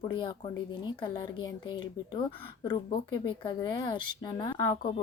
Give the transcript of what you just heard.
ಪುಡಿ ಹಾಕ್ಕೊಂಡಿದ್ದೀನಿ ಕಲರ್ಗೆ ಅಂತ ಹೇಳ್ಬಿಟ್ಟು. ರುಬ್ಬೋಕೆ ಬೇಕಾದರೆ ಅರಿಶಿನ ಹಾಕೋಬೋದು.